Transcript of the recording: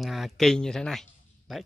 Kỳ như thế này. Đấy.